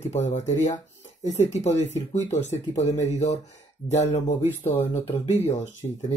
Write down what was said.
Tipo de batería. Este tipo de circuito, este tipo de medidor ya lo hemos visto en otros vídeos. Si tenéis